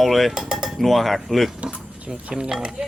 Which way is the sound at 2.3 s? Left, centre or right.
Centre.